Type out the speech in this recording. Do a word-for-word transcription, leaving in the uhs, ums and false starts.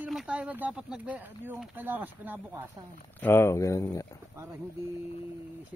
Hindi naman tayo dapat nag yung kailangan sa kinabukasan Oo, oh, ganun nga. Para hindi.